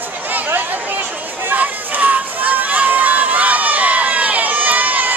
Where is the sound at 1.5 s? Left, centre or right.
Right.